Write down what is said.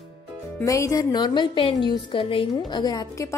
मैं इधर normal pen use कर रही हूँ। अगर आपके पास